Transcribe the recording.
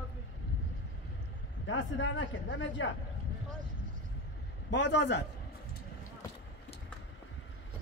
دست در نکن، دمت گرم. با اجازت.